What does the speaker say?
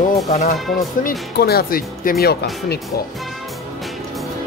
どうかな、この隅っこのやついってみようか。隅っこ。